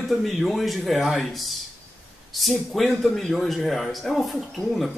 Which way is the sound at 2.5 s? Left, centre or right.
Centre.